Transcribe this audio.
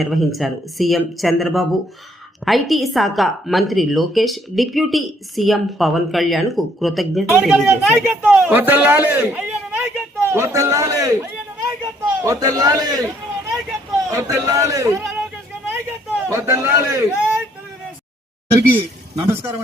నిర్వహించారు. CM Chandrababu, IT శాఖ మంత్రి లోకేష్, డిప్యూటీ సీఎం పవన్ కళ్యాణ్ కు కృతజ్ఞతలు తెలియజేశారు. వద్దల్లాలి, వద్దల్లాలి, వద్దల్లాలి, వద్దల్లాలి, వద్దల్లాలి. అందరికీ నమస్కారం.